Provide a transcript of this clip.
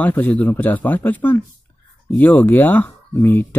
5 25 2 50 5 55, ये हो गया मीटर।